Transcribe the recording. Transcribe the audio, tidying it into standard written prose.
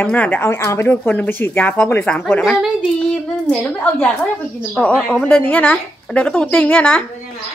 น่ะเดี๋ยวเอาอาไปด้วยคนนึงไปฉีดยาพร้อมกันเลย3 คนเอาไหม มันเดินไม่ดีมันเหนื่อยแล้วไม่เอายาเขาจะไปกินทำไม อ๋อมันเดินอย่างเงี้ยนะเดินกระตุกติ่งเนี่ยนะ